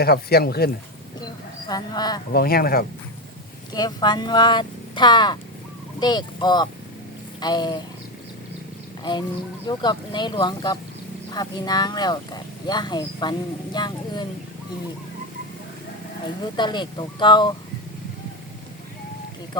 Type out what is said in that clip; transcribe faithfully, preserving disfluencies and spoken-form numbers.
ครับเสียงมาขึ้น เก็บฝันว่า บอกแห้งนะครับ เก็บฝันว่าถ้าเด็กออก ไอ ไออยู่กับในหลวงกับพระพี่นางแล้วก็อย่าให้ฝันอย่างอื่นอีก ให้อยู่แตะเลขตัวเก่า เกก็